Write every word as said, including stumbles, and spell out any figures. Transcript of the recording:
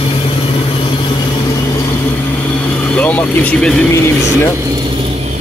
العمر كيمشي بهاد الميني من الجناب.